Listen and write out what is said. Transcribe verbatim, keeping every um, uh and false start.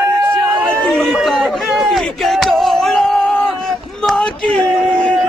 शादी का के जोड़ा माँ की।